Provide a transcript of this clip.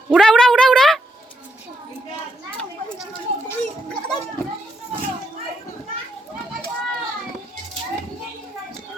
উড়া উড়া উড়া উড়া।